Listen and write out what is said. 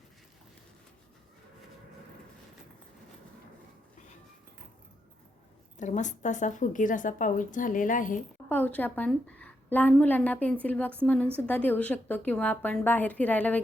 तर मस्त असा फुगीर असा पाऊच झालेला आहे. पाऊच आपण लहान मुलांना पेन्सिल बॉक्स म्हणून सुद्धा देऊ शकतो किंवा आपण बाहेर फिरायला वगैरे.